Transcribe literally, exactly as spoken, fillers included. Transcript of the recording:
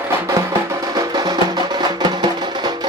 (no speech)